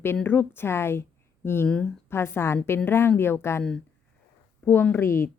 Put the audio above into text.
เป็นรูปชายหญิงผสานเป็นร่างเดียวกัน พวงหรีด